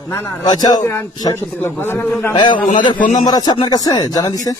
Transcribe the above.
আচ্ছা, 60-70 লাখ বলছে। হ্যাঁ, ওনাদের ফোন নাম্বার আছে আপনার কাছে জানা দিছে?